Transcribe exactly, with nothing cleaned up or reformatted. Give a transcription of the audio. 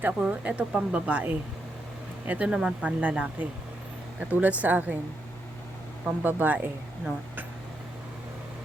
Ako, eto pambabae. Eto naman panlalaki. Katulad sa akin, pambabae, no?